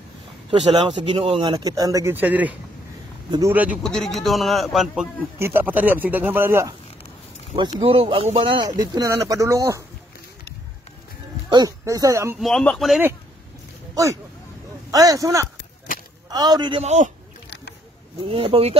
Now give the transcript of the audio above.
So salamat sa Ginoo nga nakit-an ra gyud siya diri. Nagduda jud ko diri gyud nga pan pag kita pa ta diha bisag daghan pa na diha. Wa siguro ang uban na dito na napadulong oh. Ay, na isa muambak man ini. Oy. Ay, suna. Aw, di mao. Di na pawika.